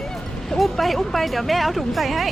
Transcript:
อุ้มไปอุ้มไปเดี๋ยวแม่เอาถุงใส่ให้